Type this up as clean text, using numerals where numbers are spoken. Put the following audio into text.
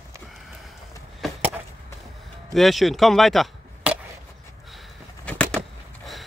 Sehr schön. Komm weiter.